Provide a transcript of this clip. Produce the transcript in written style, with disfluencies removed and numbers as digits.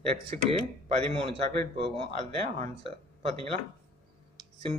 எக்ஸுக்கு 13 சாக்லேட் போகும். அதுதான் ஆன்சர். பார்த்தீங்களா?